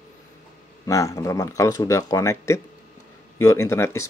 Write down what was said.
Nah, teman-teman, kalau sudah connected, your internet is